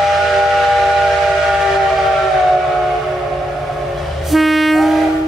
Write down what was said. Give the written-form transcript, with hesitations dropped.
(no speech)